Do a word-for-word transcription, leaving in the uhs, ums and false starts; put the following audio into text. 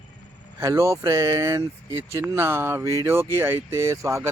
Hello friends, ఈ చిన్న వీడియోకి అయితే స్వాగతం.